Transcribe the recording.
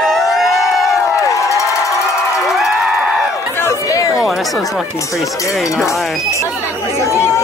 Oh, this one's fucking pretty scary, not lie.